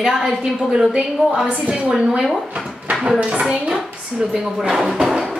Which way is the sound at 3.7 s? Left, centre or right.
Centre.